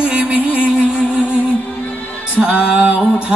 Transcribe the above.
มี ชาวไท